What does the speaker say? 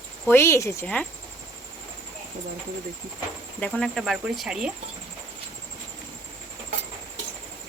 হয়েই এসেছে। হ্যাঁ, বার করে দেখি। দেখো না একটা বার করে ছাড়িয়ে।